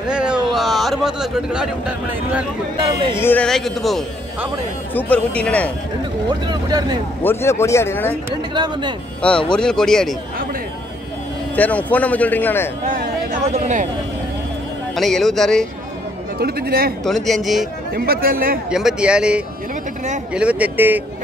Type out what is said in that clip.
6 மாதத்துல 2 கிடாடி. 20,000 ரூபாய்க்கு வித்து போகும். சூப்பர் குட்டி என்னண்ணே? ஒரிஜினல் கொடியாடு. ஒரிஜினல் கொடியாடு என்னண்ணே? 2 கிராம். ஆ, ஒரிஜினல் கொடியாடு. சரி, உங்கள் ஃபோன் நம்பர் சொல்கிறீங்களாண்ணே? அண்ணே 76 95 95 87 87 78 78.